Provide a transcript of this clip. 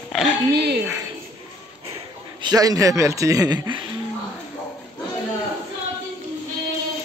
Mi. Hiai ne mel chi.